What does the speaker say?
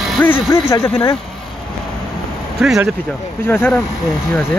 브레이크 잘 잡히나요? 브레이크 잘 잡히죠? 네. 조심하세요. 사람, 예, 조심하세요.